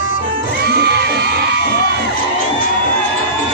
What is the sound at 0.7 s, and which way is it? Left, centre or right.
Children shouting, right.